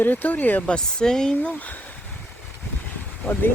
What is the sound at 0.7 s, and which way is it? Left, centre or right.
Speech, centre.